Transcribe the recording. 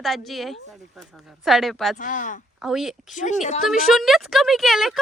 आजी आहे 5.5. अहो, शून्य, तुम्ही शून्यच कमी केले.